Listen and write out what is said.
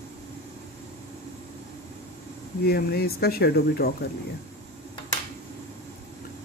ये हमने इसका शेडो भी ड्रॉ कर लिया।